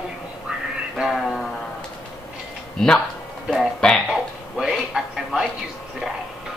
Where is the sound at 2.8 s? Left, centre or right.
Centre.